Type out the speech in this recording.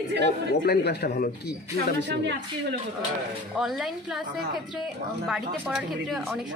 Offline ক্লাসটা ভালো কি, কোনটা বেশি ভালো? অনলাইন ক্লাসের ক্ষেত্রে বাড়িতে পড়ার ক্ষেত্রে অনেক।